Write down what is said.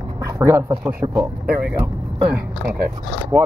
I forgot if I push or pull. There we go. Okay. Water.